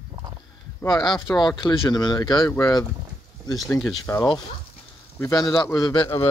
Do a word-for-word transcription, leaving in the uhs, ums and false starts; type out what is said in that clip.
Right, after our collision a minute ago where this linkage fell off, we've ended up with a bit of a